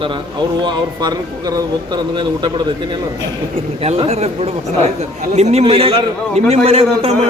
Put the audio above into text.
ಅವ್ರು ಫಾರಿನ್ ಹೋಗ್ತಾರ ಅಂದ್ರೆ ಊಟ ಬಿಡೋದೈತೇನೆ ಎಲ್ಲರೂ? ಎಲ್ಲರೂ ಬಿಡ್ಬೇಕು. ನಿಮ್ ನಿಮ್ಮ ಮನ್ಯಾಗ ಊಟ.